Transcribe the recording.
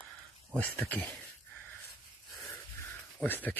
Ось такий. Ось такий.